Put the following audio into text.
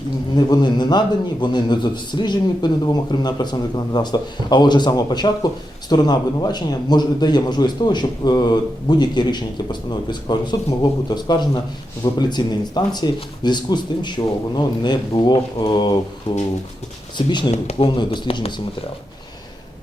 Вони не надані, вони не досліджені відповідно до вимог кримінального процесуального законодавства. А отже, з самого початку сторона обвинувачення дає можливість того, щоб будь-яке рішення, яке постановить Високий суд, могло бути оскаржено в апеляційній інстанції в зв'язку з тим, що воно не було всебічно і повною досліджені ці матеріали.